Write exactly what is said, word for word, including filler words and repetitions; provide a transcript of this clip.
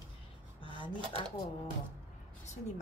많이 따고 순이.